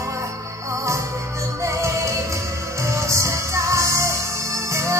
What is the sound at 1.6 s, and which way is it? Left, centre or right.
Music, right.